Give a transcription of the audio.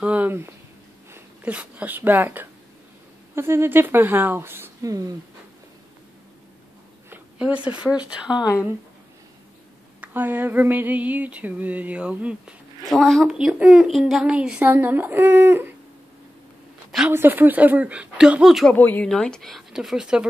This flashback was in a different house. It was the first time I ever made a YouTube video. So I hope you enjoy some. That was the first ever Double Trouble Unite. The first ever.